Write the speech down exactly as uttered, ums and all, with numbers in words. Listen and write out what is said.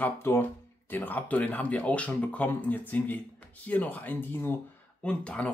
Raptor. Den Raptor, den haben wir auch schon bekommen. Und jetzt sehen wir hier noch ein Dino und da noch.